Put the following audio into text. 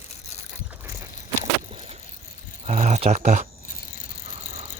아, 작다.